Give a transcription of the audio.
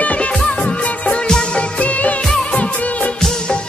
गम में सुलगती रहती थी।